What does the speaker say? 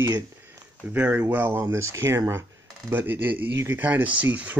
It very well on this camera, but you could kind of see through.